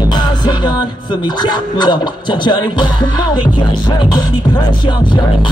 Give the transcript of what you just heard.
넌 숨이 쫙 불어 천천히 와. 내 현실이 네 그런 정적인.